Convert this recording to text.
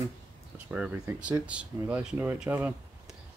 Just where everything sits in relation to each other.